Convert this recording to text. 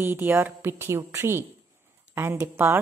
Anterior pituitary and the pars.